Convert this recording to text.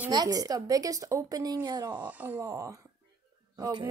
Next, the biggest opening at all. Okay.